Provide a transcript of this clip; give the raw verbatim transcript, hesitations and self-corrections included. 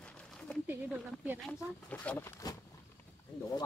Em chị được làm phiền anh quá. Anh đổ.